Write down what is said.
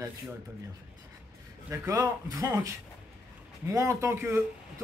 La nature n'est pas bien faite. D'accord? Donc, moi en tant que.